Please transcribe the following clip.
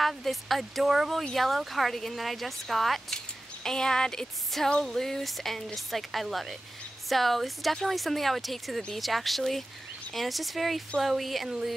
I have this adorable yellow cardigan that I just got, and it's so loose and just like I love it. So this is definitely something I would take to the beach actually, and it's just very flowy and loose.